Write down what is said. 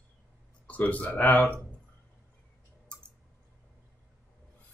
Close that out.